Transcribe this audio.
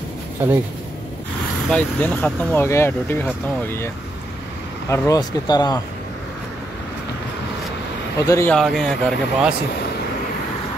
चलेगी भाई, दिन ख़त्म हो गया, ड्यूटी भी ख़त्म हो गई है। हर रोज़ की तरह उधर ही आ गए हैं, घर के पास ही।